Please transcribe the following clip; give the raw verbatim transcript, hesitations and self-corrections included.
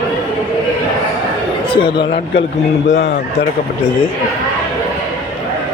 சில நாட்களுக்கு முன்பு தான் திறக்கப்பட்டது.